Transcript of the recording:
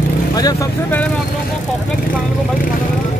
अच्छा, सबसे पहले मैं आप लोगों को कॉकटेल दिखाने को भाई दिखाना।